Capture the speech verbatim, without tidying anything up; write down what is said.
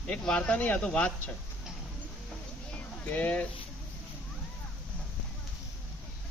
એક વાર્તા નહીં, આ તો વાત છે કે.